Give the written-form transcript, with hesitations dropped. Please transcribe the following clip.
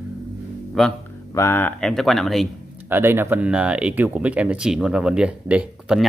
Vâng, và em sẽ quay lại màn hình. Ở đây là phần EQ của mic, em sẽ chỉ luôn vào vấn đề để phần.